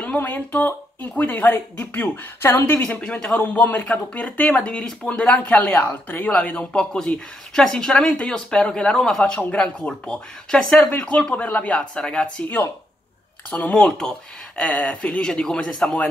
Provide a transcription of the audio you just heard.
Il momento in cui devi fare di più, cioè non devi semplicemente fare un buon mercato per te, ma devi rispondere anche alle altre. Io la vedo un po' così, cioè sinceramente io spero che la Roma faccia un gran colpo, cioè serve il colpo per la piazza, ragazzi. Io sono molto felice di come si sta muovendo.